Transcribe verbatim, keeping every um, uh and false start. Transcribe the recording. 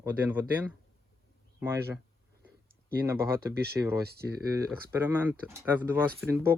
Один в один майже. І набагато більший в рості. Е, Експеримент F два Springbok.